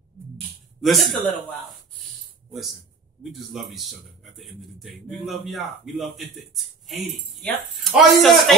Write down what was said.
Listen. Just a little while. Listen, we just love each other at the end of the day. We love y'all. We love entertaining. Yep. Are you So stay